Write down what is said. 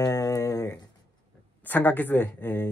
3ヶ月で、